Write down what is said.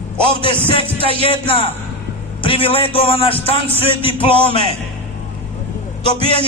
Ovde sekta jedna privilegovana štancuje diplome. Dobijanje